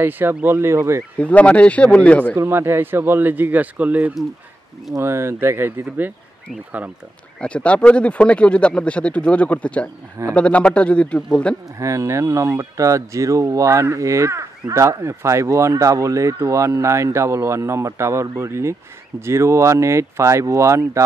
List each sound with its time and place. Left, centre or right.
0.0 s speech: right
1.1 s speech: centre
2.3 s speech: right
5.0 s speech: right
7.3 s speech: centre
11.8 s speech: right